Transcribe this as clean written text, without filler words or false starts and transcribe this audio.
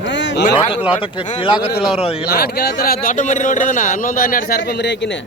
ಲಾಟಕ್ ಲಾಟಕ್ ಕೀಳಾಕತ್ತಿಲ್ಲ ಅವರು. ಲಾಟ್ ಕೇಳತ್ತಾರ. ದೊಡ್ಡ ಮರಿ ನೋಡ್ರಿ ಅದನ್ನ, 11-12 ಸಾವಿರ ರೂಪಾಯಿ ಮರಿ ಹಾಕಿನಿ.